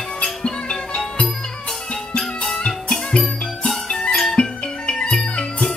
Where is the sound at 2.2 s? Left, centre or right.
Centre.